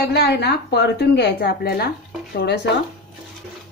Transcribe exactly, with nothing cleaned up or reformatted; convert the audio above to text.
सगळं आहे ना परतून घ्यायचं आपल्याला थोडंसं.